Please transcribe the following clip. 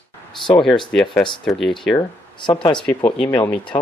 So here's the FS38 here. Sometimes people email me